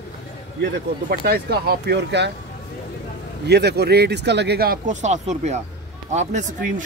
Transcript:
ये देखो दुपट्टा इसका हाफ प्योर का है। ये देखो रेट इसका लगेगा आपको 700 रुपया। आपने स्क्रीन।